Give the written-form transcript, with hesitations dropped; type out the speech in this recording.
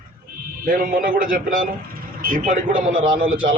నేను మొన్న కూడా చెప్పినాను, ఇప్పటికి కూడా మొన్న రానోళ్ళు చాలా.